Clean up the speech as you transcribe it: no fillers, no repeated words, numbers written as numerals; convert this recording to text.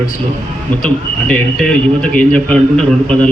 వర్డ్స్లో మొత్తం అంటే ఎంటైర్ యువతకు ఏం చెప్పాలనుకుంటే రెండు పదాలు.